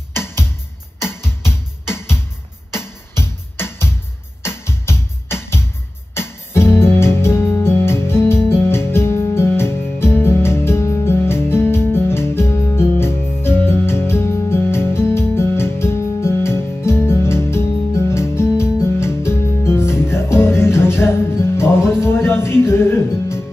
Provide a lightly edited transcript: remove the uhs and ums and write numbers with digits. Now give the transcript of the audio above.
Szinte ordít a csend, ahogy fogy az idő.